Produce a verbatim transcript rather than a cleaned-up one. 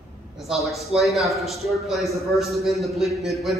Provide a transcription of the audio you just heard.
As I'll explain after Stuart plays a verse of In the Bleak Midwinter.